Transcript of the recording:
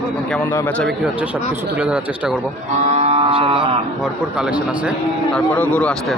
এবং কেমন দামে বেচা বিক্রি হচ্ছে সব কিছু তুলে ধরার চেষ্টা করব। মাশাআল্লাহ ভরপুর কালেকশন আছে, তারপরেও গরু আসতে।